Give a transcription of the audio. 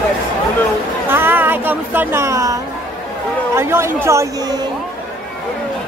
Hi! Kamusta na? Are you enjoying?